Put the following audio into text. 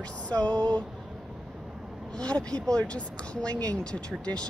A lot of people are just clinging to tradition.